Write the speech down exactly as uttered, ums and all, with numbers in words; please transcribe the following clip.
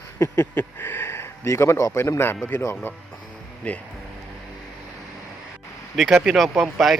ดีก็มันออกไปน้ำน้ำเนาะพี่น้องเนาะ นี่ นี่ครับพี่น้องป้อมไป